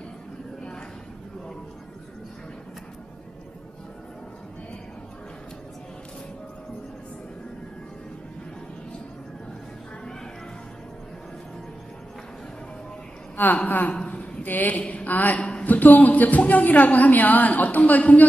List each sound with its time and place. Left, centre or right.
13.6 s a man's voice: left
14.8 s a woman's voice: left
15.0 s a woman's voice: left